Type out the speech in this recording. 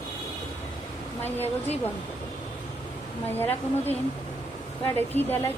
মাইয়াগো জীবন, মাইয়ারা কোনোদিন পেটে খিদা।